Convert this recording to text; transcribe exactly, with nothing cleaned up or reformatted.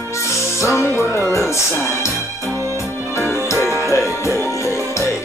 Somewhere inside. Hey, hey, hey, hey, hey.